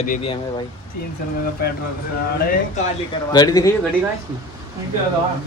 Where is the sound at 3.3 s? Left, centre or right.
Centre.